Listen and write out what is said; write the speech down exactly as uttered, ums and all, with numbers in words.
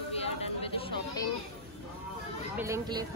We are done with shopping. Billing के लिए।